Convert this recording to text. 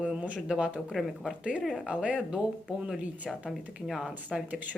Можуть давати окремі квартири, але до повноліття. Там є такий нюанс. Навіть якщо